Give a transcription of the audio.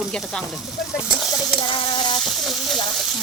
घ्या आता चांगलं.